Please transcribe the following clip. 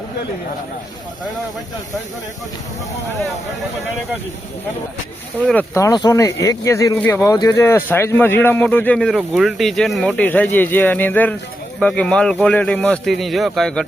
તો મિત્રો, 381 રૂપિયા ભાવ થયો છે. સાઈઝમાં ઝીણા મોટું છે મિત્રો, ગુલટી છે ને મોટી સાઈઝ છે એની અંદર. બાકી માલ ક્વોલિટી મસ્તીની છે, કાંઈ ઘટે.